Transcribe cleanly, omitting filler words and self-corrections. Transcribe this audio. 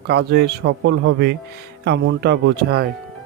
কাজে সফল হবে এমনটা বোঝায়।